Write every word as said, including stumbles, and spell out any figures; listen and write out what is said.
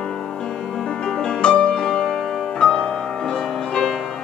(no speech)